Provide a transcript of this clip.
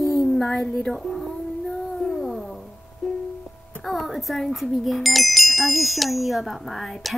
My little, oh no. Oh, well, it's starting to begin, guys. I was just showing you about my pet.